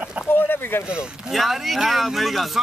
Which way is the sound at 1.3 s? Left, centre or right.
Centre.